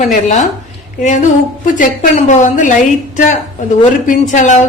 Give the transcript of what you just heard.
பண்ணிடலாம். இதை வந்து உப்பு செக் பண்ணும்போது வந்து லைட்டாக வந்து ஒரு பிஞ்ச் அளவுக்கு.